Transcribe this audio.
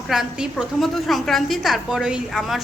সংক্রান্তি, প্রথমত সংক্রান্তি, তারপর ওই আমার।